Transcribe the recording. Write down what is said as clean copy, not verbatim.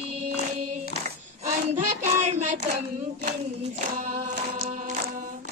अन्धकारमा चम्किन्छ।